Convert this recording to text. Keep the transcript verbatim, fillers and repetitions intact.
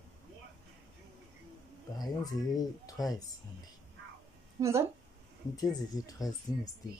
Hayi, yenzeke twice and Wenzani? Ngithi yenzeke twice, i-mistake.